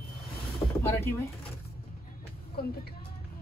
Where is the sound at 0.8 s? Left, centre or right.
Centre.